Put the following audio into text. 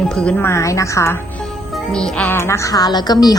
พื้นไม้นะคะ มีแอร์นะคะ แล้วก็มี